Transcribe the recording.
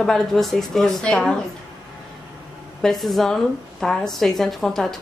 Trabalho de vocês ter resultado. Muito. Precisando, tá? Vocês entram em contato.